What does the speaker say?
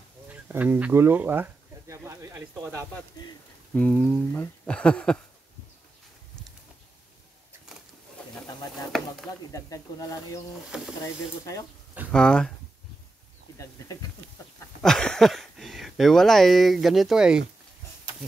Ang gulo ah. Alis to ka dapat. Tinatamad na ako mag-vlog. Idagdag ko na lang yung subscriber ko sa'yo. Ha? Idagdag ko. Eh wala eh, ganito eh.